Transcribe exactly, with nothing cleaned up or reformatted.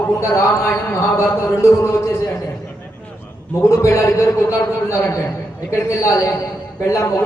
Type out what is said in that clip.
కాకుండా రామాయణం, మహాభారతం రెండు ఊళ్ళో వచ్చేసాయంటే. మొగుడు పెళ్ళాలు ఇద్దరు కొట్లాడుకుంటున్నారంటే ఎక్కడికి వెళ్ళాలి? పెళ్ళ మొగుడు.